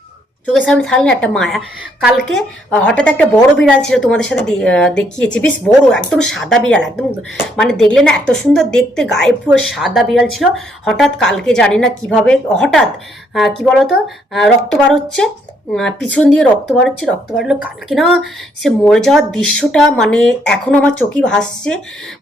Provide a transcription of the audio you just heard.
চোখের সামনে থাকলে একটা মায়া। কালকে হঠাৎ একটা বড় বিড়াল ছিল, তোমাদের সাথে দেখিয়েছি, বেশ বড়, একদম সাদা বিড়াল, একদম মানে দেখলে না এত সুন্দর দেখতে, গায়ে পুরো সাদা বিড়াল ছিল। হঠাৎ কালকে জানি না কিভাবে হঠাৎ কি বলতো, রক্ত বার হচ্ছে, পিছন দিয়ে রক্ত বার হচ্ছে, রক্ত বার হলো। কালকে না সে মরে যাওয়ার দৃশ্যটা মানে এখনও আমার চোখে ভাসছে।